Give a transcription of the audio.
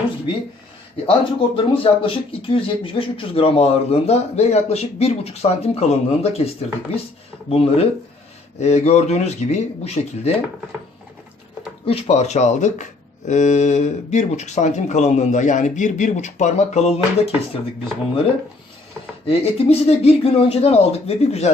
Gibi antrikotlarımız yaklaşık 275-300 gram ağırlığında ve yaklaşık 1,5 santim kalınlığında kestirdik biz bunları. Gördüğünüz gibi bu şekilde 3 parça aldık. 1,5 santim kalınlığında, yani 1-1,5 parmak kalınlığında kestirdik biz bunları. Etimizi de bir gün önceden aldık ve bir güzel